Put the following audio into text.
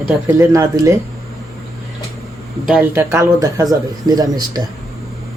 এটা ফেলে না দিলে ডালটা কালো দেখা যাবে, নিরামিষটা।